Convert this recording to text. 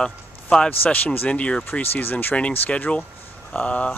5 sessions into your preseason training schedule.